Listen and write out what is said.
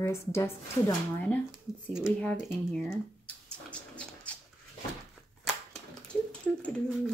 Dusk to Dawn. Let's see what we have in here.